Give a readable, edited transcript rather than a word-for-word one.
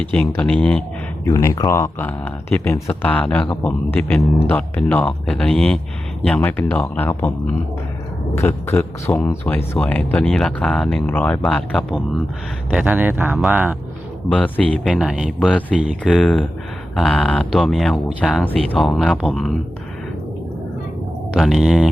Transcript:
จริงตัวนี้อยู่ในครอกที่เป็น star นะครับผมที่เป็นดอทเป็นดอก แต่ตัวนี้ยังไม่เป็นดอกนะครับผม คึกคึกทรงสวยๆ ตัวนี้ราคา 100 บาทครับผม แต่ท่านได้ถามว่าเบอร์ 4ไปไหน เบอร์ 4คือ ตัวเมียหูช้างสีทองนะครับผม ตัวนี้